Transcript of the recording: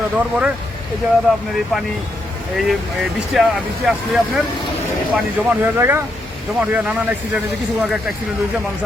দেওয়ার পরে এই জায়গাটা আপনার এই পানি, এই বৃষ্টি আসলে আপনার এই পানি জমাট হয়ে জায়গা, জমাট হয়ে নানান অ্যাক্সিডেন্ট হয়েছে। কিছুক্ষণ আগে একটা অ্যাক্সিডেন্ট হয়েছে, মানুষ।